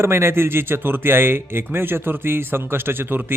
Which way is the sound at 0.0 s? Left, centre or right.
Right.